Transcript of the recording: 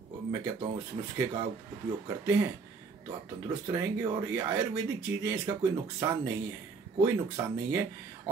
मैं कहता हूँ इस नुस्खे का उपयोग करते हैं तो आप तंदुरुस्त रहेंगे। और ये आयुर्वेदिक चीज़ें, इसका कोई नुकसान नहीं है, कोई नुकसान नहीं है।